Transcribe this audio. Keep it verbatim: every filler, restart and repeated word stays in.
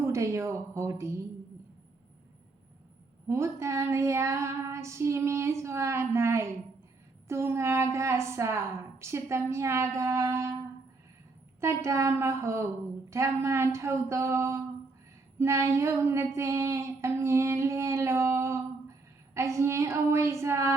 ဒယောဟောတိ။ ဝုတံလျာရှိမင်းစွာ၌သူငါကစဖြစ်သမျှကတတ္တမဟုတ်ဓမ္မံထုတ်သောနာယုတ်နှသိအမြင်လင်းလောအရင်အဝိဇ္ဇာ။